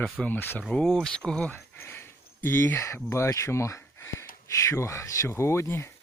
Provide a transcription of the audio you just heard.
Серафима Саровського. І бачимо, що сьогодні.